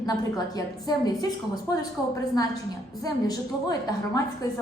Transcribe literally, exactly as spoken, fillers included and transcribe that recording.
Наприклад, як землі сільськогосподарського призначення, землі житлової та громадської.